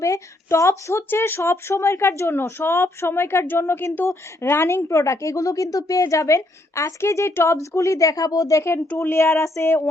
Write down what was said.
Tops হচ্ছে সব সময়কার জন্য, সব সময়কার জন্য কিন্তু রানিং প্রোডাক্ট, এগুলো কিন্তু পেয়ে যাবেন। আজকে যে টপসগুলি দেখাবো, দেখেন 2 লেয়ার আছে,